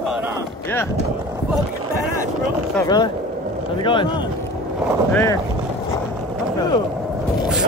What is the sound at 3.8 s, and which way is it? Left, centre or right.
Speech, centre.